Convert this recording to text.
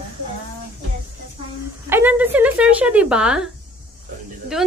Yes, that's fine. Ay, nandun sila Saoirse, di ba? Doon.